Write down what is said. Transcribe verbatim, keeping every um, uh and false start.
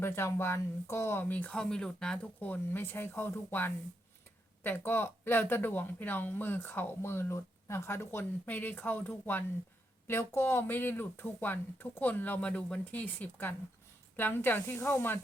ประจำวันก็มีเข้ามีหลุดนะทุกคนไม่ใช่เข้าทุกวัน แต่ก็แล้วแต่ดวงพี่น้องมือเข้ามือหลุดนะคะ ทุกคนไม่ได้เข้าทุกวัน แล้วก็ไม่ได้หลุดทุกวัน ทุกคนเรามาดูวันที่สิบกัน หลังจากที่เข้ามา